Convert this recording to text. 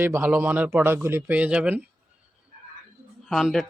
ভালো মানের প্রোডাক্টগুলি পেয়ে যাবেন। 100।